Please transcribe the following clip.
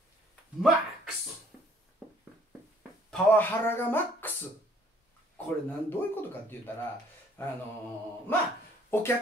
マックス、パワハラがマックス。これどういうことかって言ったら、まあお客